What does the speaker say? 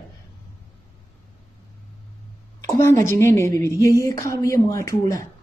Kubanga ginene emibiri ye yeekaalu ye mwatuula.